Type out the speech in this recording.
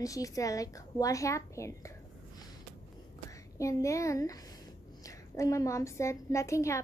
She said, like, what happened? And then, like, my mom said, nothing happened.